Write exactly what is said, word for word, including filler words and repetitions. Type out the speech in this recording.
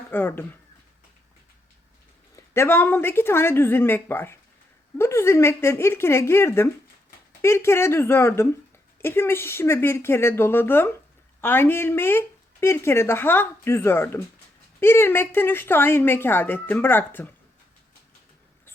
Ördüm. Devamında iki tane düz ilmek var. Bu düz ilmeklerin ilkine girdim. Bir kere düz ördüm. İpimi şişime bir kere doladım. Aynı ilmeği bir kere daha düz ördüm. Bir ilmekten üç tane ilmek elde ettim. Bıraktım.